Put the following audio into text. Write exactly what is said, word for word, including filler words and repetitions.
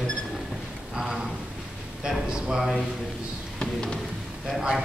Um, that is why it is, you know, that I.